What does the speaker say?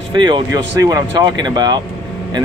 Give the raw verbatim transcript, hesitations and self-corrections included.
Field, you'll see what I'm talking about. And